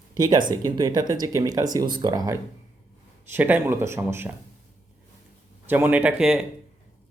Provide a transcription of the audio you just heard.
ঠিক আছে, কিন্তু এটাতে যে কেমিক্যালস ইউজ করা হয় সেটাই মূলত সমস্যা। যেমন এটাকে